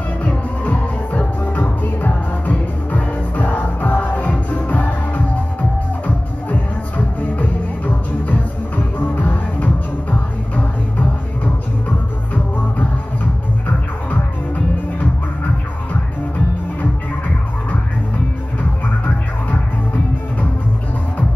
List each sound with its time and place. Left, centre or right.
0.2 s music: left
7.2 s music: left